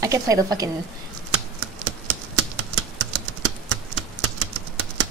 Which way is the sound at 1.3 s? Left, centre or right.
Right.